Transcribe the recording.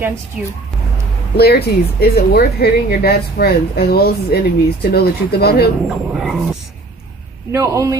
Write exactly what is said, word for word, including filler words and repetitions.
Against you. Laertes, is it worth hurting your dad's friends as well as his enemies to know the truth about him? No, only.